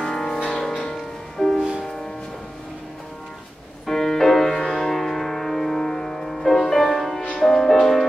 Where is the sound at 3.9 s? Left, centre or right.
Centre.